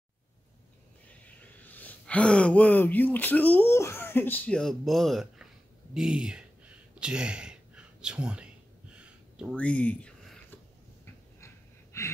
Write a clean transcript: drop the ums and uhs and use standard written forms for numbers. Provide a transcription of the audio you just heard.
Well, YouTube, it's your boy DJ 23.